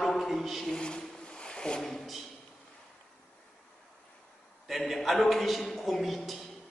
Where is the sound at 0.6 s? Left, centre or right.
Centre.